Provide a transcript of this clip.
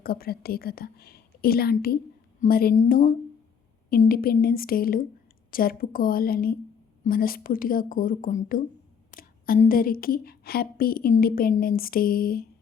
ఒక ప్రత్యేకత. ఇలాంటి మరెన్నో ఇండిపెండెన్స్ డేలు జరుపుకోవాలని మనస్ఫూర్తిగా కోరుకుంటూ అందరికీ happy independence day.